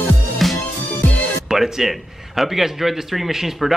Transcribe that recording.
But it's in. I hope you guys enjoyed this 3D Machines production.